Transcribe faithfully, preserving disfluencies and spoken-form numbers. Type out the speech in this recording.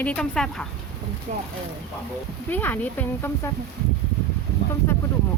อันนี้ต้มแซ่บค่ะ ต้มแซ่บเออ พี่หานี้เป็นต้มแซ่บ ต้มแซ่บกระดูกหมู